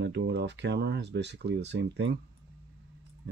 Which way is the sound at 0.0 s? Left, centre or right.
Right.